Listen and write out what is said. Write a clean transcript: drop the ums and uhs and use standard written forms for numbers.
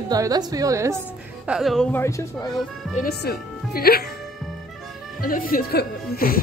Though, let's be honest, that little righteous ray of innocent view. I don't think it's quite what.